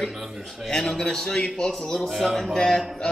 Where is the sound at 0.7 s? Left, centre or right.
Centre.